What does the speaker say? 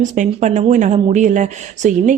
Spend பண்ணவும் என்னால் முடியலை. ஸோ இன்னைக்கு